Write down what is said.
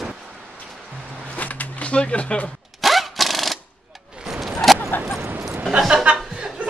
Look at him.